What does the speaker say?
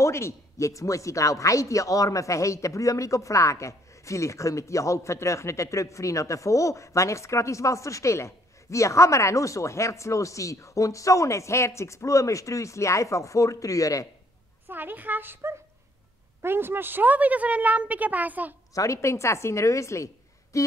Odli, jetzt muss ich glaub heim die armen verheiten Blümchen pflegen. Vielleicht kommen die halb vertrockneten Tröpfchen noch davon, wenn ich's grad ins Wasser stelle. Wie kann man auch nur so herzlos sein und so ein herziges Blumensträussli einfach fortrühren? Sali Kasper, bringst du mir schon wieder so einen lampigen Besen? Sorry, Prinzessin Rösli. Die